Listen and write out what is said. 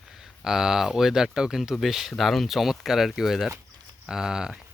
ওয়েদারটাও কিন্তু বেশ দারুণ চমৎকার আর কি ওয়েদার।